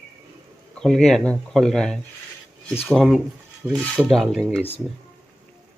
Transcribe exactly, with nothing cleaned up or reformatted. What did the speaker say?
खुल गया ना, खोल रहा है। इसको हम इसको डाल देंगे इसमें।